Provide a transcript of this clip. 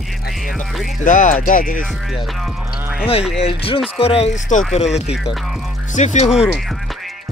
Да, дивись, як Ярик. Воно, Джун скоро стол перелетить так. Всю фігуру.